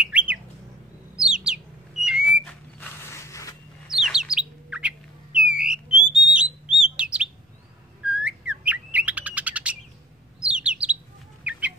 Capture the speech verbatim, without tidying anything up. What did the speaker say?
(no speech)